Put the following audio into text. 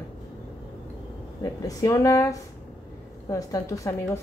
Le presionas donde están tus amigos.